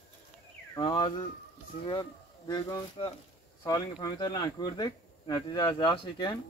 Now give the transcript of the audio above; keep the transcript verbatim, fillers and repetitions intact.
Mana hozir sizga berganimizda solingan pomidorlarni ko'rdik. Natijasi yaxshi ekan.